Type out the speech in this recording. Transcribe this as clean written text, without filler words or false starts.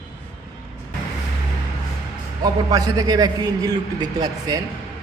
অপর পাশে থেকে বাইকটির ইঞ্জিন লুকটি দেখতে পাচ্ছেন।